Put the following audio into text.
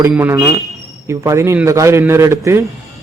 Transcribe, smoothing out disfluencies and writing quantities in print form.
பண்ணணும். இப்போ பார்த்தீங்கன்னா இந்த காயில் இன்னர் எடுத்து